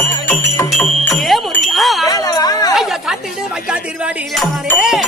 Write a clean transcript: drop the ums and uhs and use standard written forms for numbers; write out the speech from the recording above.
ஏ முருகா, ஐயா காத்திடு வைக்கா திருவாடி வேலவனே.